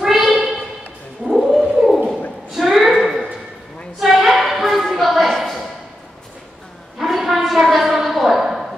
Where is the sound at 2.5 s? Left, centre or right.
Centre.